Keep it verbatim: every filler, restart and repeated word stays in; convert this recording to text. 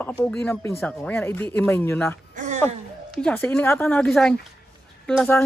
Napakapogi ng pinsan ko. Ayan, edi imay nyo na. Oh, iya, si ining ata nagising. Lasahin.